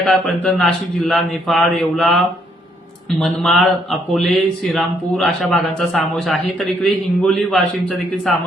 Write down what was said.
संध्याकाळपर्यंत नाशिक जिल्हा, निफाड, येवला, मनमाड, अकोले, श्रीरामपूर अशा भागांचा समावेश आहे. तर इकडे हिंगोली, वाशिमचा देखील समावेश.